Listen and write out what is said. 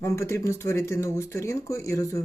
Вам потрібно створити нову сторінку і розвивати.